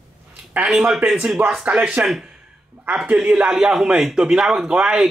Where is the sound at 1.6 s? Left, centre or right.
Right.